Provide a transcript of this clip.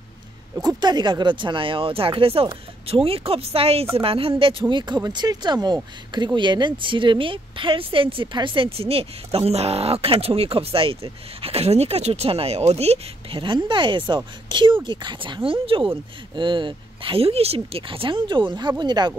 굽다리가 그렇잖아요. 자, 그래서 종이컵 사이즈만 한데 종이컵은 7.5, 그리고 얘는 지름이 8cm, 8cm니 넉넉한 종이컵 사이즈. 아, 그러니까 좋잖아요. 어디? 베란다에서 키우기 가장 좋은, 다육이 심기 가장 좋은 화분이라고.